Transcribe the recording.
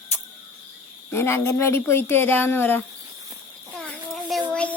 ഞാൻ അംഗൻവാടി പോയിട്ട് വരാന്ന് പറ.